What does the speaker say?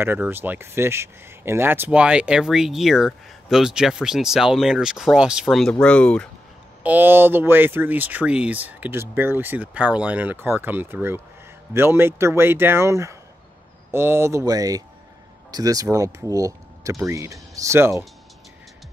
Predators like fish, and that's why every year those Jefferson salamanders cross from the road all the way through these trees. You could just barely see the power line and a car coming through. They'll make their way down all the way to this vernal pool to breed. So